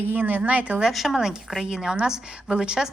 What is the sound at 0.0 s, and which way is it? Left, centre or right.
Speech, right.